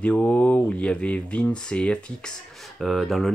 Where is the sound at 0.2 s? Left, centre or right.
Left.